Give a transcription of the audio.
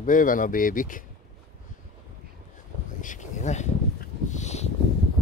Bőven a bébik. Is kéne.